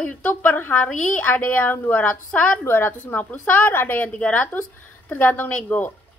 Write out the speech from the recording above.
Itu per hari ada yang 200 SAR, 250 SAR, ada yang 300, tergantung nego.